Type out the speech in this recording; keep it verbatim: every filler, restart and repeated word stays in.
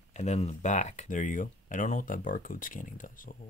And then the back, there you go. I don't know what that barcode scanning does. So.